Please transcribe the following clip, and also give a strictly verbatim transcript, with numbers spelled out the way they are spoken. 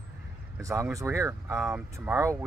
As long as we're here. Um, tomorrow.